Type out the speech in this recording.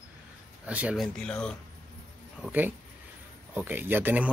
Hacia el ventilador. Ok, ya tenemos.